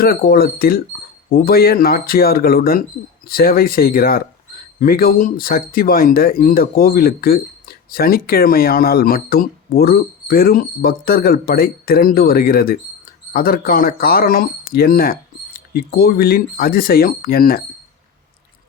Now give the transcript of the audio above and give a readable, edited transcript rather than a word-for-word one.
கோலத்தில் உபய நாச்சியார்களுடன் சேவை செய்கிறார். மிகவும் சக்தி வாய்ந்த இந்த கோவிலுக்கு சனிக்கிழமையானால் மட்டும் ஒரு பெரும் பக்தர்கள் படை திரண்டு வருகிறது. அதற்கான காரணம் என்ன? இக்கோவிலின் அதிசயம் என்ன?